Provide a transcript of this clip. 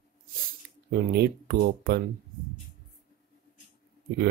You need to open your